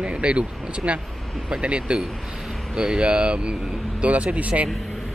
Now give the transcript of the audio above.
Đầy đủ các chức năng, phanh tay điện tử, rồi Toyota Safety Sense.